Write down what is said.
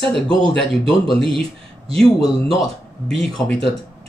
Set a goal that you don't believe, you will not be committed.